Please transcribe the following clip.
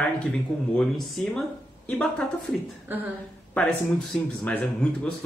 Carne que vem com molho em cima e batata frita. Parece muito simples, mas é muito gostoso.